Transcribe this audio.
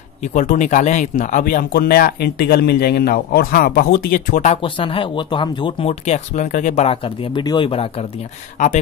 Equal to निकाले हैं इतना। अभी हमको नया इंटीग्रल मिल जाएंगे नाउ। और हाँ, बहुत ये छोटा क्वेश्चन है, वो तो हम झूठ मूठ के एक्सप्लेन करके बड़ा कर दिया, वीडियो ही बड़ा कर दिया। आप।